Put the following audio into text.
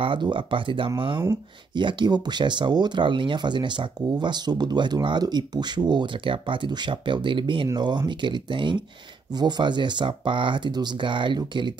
A parte da mão, e aqui vou puxar essa outra linha fazendo essa curva, subo duas do lado e puxo outra, que é a parte do chapéu dele bem enorme que ele tem. Vou fazer essa parte dos galhos que ele